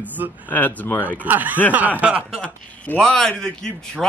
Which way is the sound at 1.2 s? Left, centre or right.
Right.